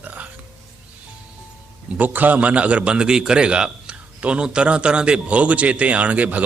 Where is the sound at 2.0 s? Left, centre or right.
Right.